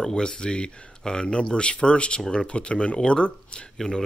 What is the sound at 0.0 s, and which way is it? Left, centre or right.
Speech, centre.